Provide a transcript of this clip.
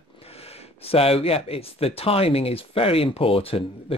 So yeah, it's the timing is very important. The